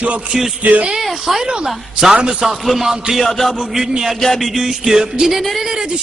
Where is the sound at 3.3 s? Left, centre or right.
Centre.